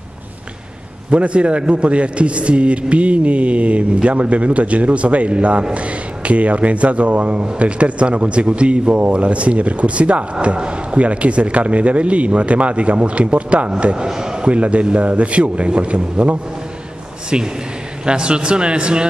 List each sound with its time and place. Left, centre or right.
1.1 s a man's voice: right
14.0 s speech: centre
14.5 s a man's voice: right